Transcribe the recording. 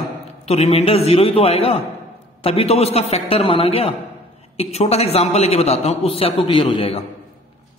तो remainder zero ही तो आएगा, तभी तो वो इसका फैक्टर माना गया। एक छोटा सा एग्जांपल लेके बताता हूं, उससे आपको क्लियर हो जाएगा।